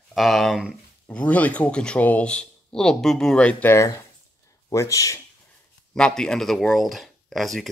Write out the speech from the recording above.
Really cool controls. Little boo-boo right there, which not the end of the world, as you can